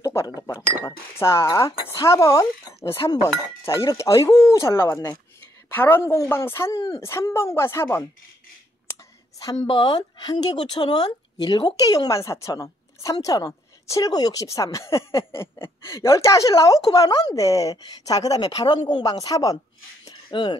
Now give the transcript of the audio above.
똑바로, 똑바로, 똑바로. 자, 4번, 3번. 자, 이렇게, 아이고, 잘 나왔네. 발원공방 3번과 4번. 3번, 1개 9,000원, 7개 64,000원, 3,000원, 7963. 10개 하실라고? 9만원? 네. 자, 그 다음에 발원공방 4번.